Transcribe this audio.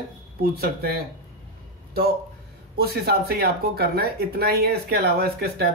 पूछ सकते हैं, तो उस हिसाब से ही आपको करना है। इतना ही है, इसके अलावा इसके स्टेप।